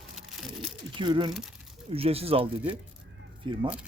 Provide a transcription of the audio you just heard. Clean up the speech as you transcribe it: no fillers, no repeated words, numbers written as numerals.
İki ürün ücretsiz al dedi firma.